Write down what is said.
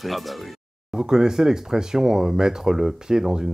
Ah bah oui. Vous connaissez l'expression mettre le pied dans une